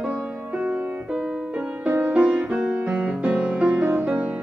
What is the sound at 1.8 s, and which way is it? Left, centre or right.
Music, right.